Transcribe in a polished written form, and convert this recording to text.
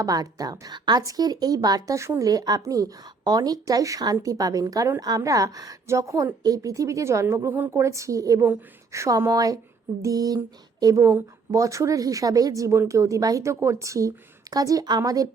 বার্তা। আজকের এই বার্তা শুনলে আপনি অনেকটাই শান্তি পাবেন, কারণ আমরা যখন এই পৃথিবীতে জন্মগ্রহণ করেছি এবং সময়, দিন এবং বছরের হিসাবে জীবনকে অতিবাহিত করছি, কাজেই আমাদের।